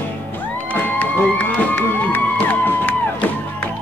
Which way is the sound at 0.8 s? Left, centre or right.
Left.